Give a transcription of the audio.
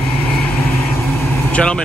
Gentlemen,